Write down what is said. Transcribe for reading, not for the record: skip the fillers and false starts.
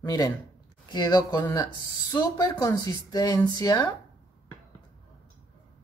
Miren, quedó con una super consistencia.